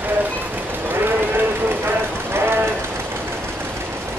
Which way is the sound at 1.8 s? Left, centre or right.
Right.